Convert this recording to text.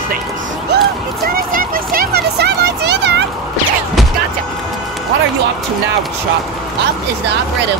Things. It's not exactly safe on the sidelines either. Gotcha. What are you up to now, Chuck? Up is the operative.